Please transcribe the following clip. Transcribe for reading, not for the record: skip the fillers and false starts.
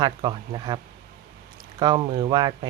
าดก่อนนะครับ ก็มือวาดไป